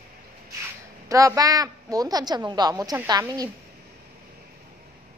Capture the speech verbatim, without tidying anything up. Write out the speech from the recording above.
R ba bốn thân trần vùng đỏ một trăm tám mươi nghìn.